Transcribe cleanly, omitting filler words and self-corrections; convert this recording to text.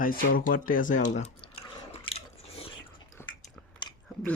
ভাই, চৰ খোৱাৰ টেষ্টে আলাদা।